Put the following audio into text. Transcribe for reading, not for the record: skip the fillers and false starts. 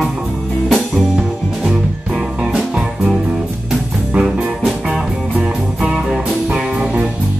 (no speech)